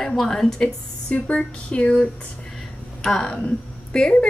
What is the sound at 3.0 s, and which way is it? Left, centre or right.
A woman's voice, centre.